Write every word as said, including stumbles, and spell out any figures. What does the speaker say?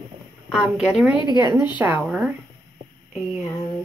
I'm getting ready to get in the shower, and